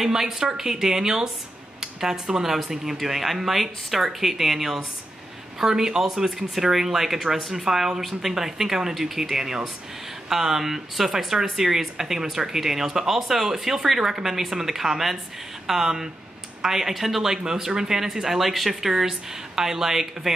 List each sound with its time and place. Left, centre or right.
0.0 s speech: centre